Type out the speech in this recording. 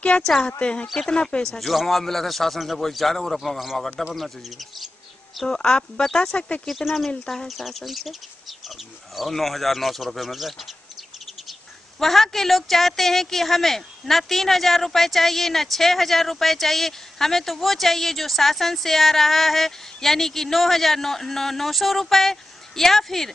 क्या चाहते हैं, कितना पैसा? जो हमारा मिला था शासन से वही चाह रहे और अपना हमारा गड्ढा बनना चाहिए। तो आप बता सकते हैं कितना मिलता है शासन से? और 9,900 रुपये मिल रहे। वहाँ के लोग चाहते हैं कि हमें ना 3,000 रुपए चाहिए, ना 6,000 रुपए चाहिए, हमें तो वो चाहिए जो शासन से आ रहा है, यानी कि 9,900 रुपए या फिर।